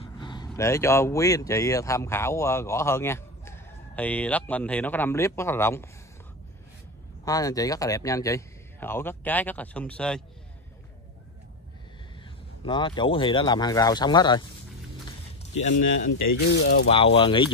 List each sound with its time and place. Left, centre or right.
0.0 s vehicle: centre
0.5 s speech: centre
7.2 s speech: centre
12.6 s speech: centre
15.6 s speech: left